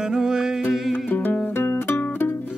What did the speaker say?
Away.